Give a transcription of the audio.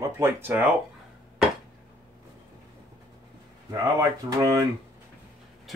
My plates out. Now I like to run